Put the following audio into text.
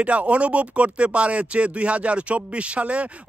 এটা অনুভব করতে পারে যে 2024 সালে।